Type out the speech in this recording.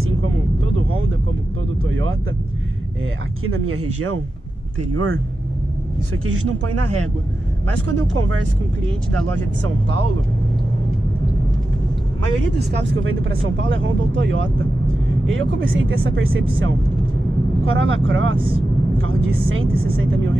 Assim como todo Honda, como todo Toyota, aqui na minha região interior, isso aqui a gente não põe na régua. Mas quando eu converso com um cliente da loja de São Paulo, a maioria dos carros que eu vendo para São Paulo é Honda ou Toyota. E aí eu comecei a ter essa percepção. Corolla Cross, carro de 160 mil.